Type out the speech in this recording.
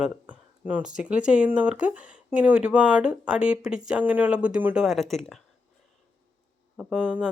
Non സ്റ്റിക്കിൽ ചെയ്യുന്നവർക്ക് ഇങ്ങനെ ഒരുപാട് അടിയിൽ പിടിച്ച് അങ്ങനെയുള്ള ബുദ്ധിമുട്ട് വരത്തില്ല. അപ്പോൾ.